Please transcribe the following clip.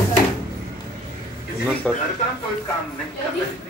Bundan sar.